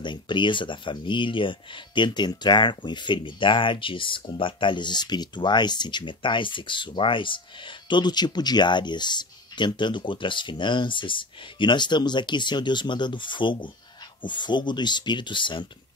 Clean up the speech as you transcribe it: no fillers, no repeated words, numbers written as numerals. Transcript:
Da empresa, da família, tenta entrar com enfermidades, com batalhas espirituais, sentimentais, sexuais, todo tipo de áreas, tentando contra as finanças. E nós estamos aqui, Senhor Deus, mandando fogo, o fogo do Espírito Santo.